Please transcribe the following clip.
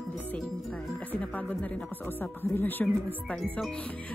The same time. Kasi napagod na rin ako sa usapang relasyon last time. So,